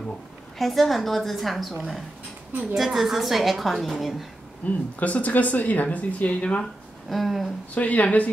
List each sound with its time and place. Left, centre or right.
0.6 s a woman's voice: centre
4.6 s speech: left
6.6 s speech: centre
7.7 s speech: left